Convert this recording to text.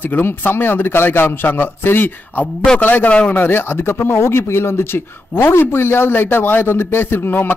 செம்மையா வந்துட்டு கலாய்க்க ஆரம்பிச்சாங்க. சரி, அவ்வளோ கலாய்க்க ஆரம்பினாரு. அதுக்கப்புறமா ஓகி புயல் வந்துச்சு. ஓகி புயலையாவது லைட்டாக வாயத்தை வந்து பேசிருக்கணும்.